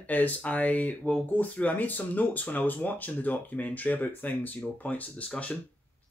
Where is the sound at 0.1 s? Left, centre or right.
Left.